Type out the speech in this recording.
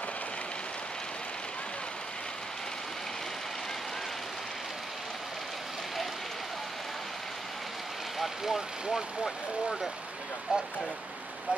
Like 1.4 to up to.